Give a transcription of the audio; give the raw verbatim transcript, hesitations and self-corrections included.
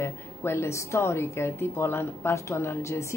Quelle storiche tipo la parto analgesia.